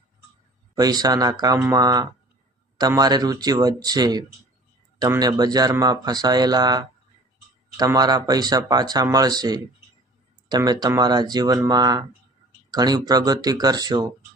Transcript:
પૈસાના કામમાં તમારી રુચિ વધશે. તમને બજારમાં ફસાયેલા તમારા પૈસા પાછા મળશે. તમે તમારા જીવનમાં ઘણી પ્રગતિ કરશો.